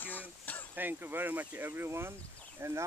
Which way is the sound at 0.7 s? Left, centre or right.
Right.